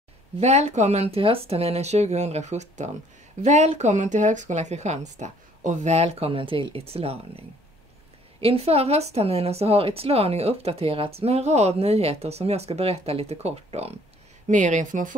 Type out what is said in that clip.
Välkommen till höstterminen 2017. Välkommen till Högskolan Kristianstad och välkommen till itslearning. Inför höstterminen så har itslearning uppdaterats med en rad nyheter som jag ska berätta lite kort om. Mer information.